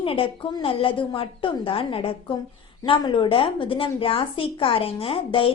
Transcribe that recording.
நடக்கும், நல்லது மட்டும்தான் நடக்கும். நம்மளோட மிதுனம் ராசிக்காரங்க.